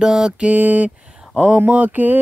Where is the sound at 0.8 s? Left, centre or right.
Centre.